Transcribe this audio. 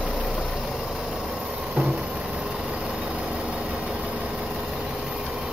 (no speech)